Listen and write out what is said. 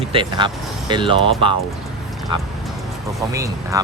Limited นะครับ เป็นล้อเบานะครับ Performing นะครับ